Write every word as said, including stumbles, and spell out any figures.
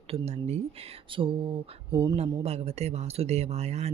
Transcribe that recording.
చెప్తుందండి. సో ఓం నమో భగవతే వాసుదేవాయ.